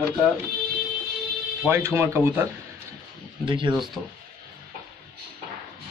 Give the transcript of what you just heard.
का white Homer कबूतर देखिए दोस्तों।